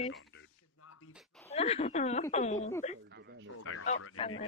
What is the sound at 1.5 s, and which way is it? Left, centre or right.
Speech, left.